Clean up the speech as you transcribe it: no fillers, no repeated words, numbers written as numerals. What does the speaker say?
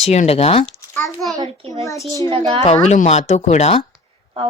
ఉండగా అక్కడికి వచ్చి ఉండగా పౌలు మాతో కూడా.